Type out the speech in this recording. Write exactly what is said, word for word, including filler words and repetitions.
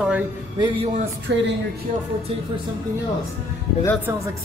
Sorry, maybe you want to trade in your Kia Forte for something else. If that sounds like